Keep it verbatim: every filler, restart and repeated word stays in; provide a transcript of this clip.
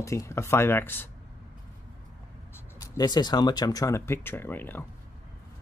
A five X. This is how much I'm trying to picture it right now.